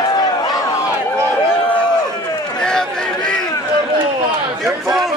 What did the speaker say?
Yeah, baby!